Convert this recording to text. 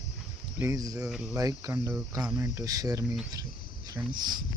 Please like and comment, share me friends.